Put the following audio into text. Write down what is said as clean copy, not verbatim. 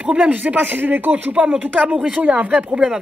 Problème, je sais pas si c'est les coachs ou pas, mais en tout cas, Mauricio, il y a un vrai problème.